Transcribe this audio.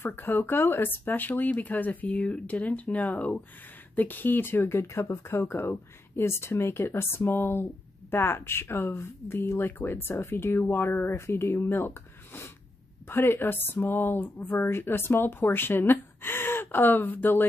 For cocoa, especially, because if you didn't know, the key to a good cup of cocoa is to make it a small batch of the liquid. So if you do water or if you do milk, put it a small portion of the